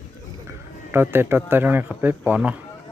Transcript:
Rau tes rau taw zoo li qhov peb pom no.